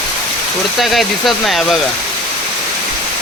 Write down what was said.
पुढचा काय दिसत नाही बघा.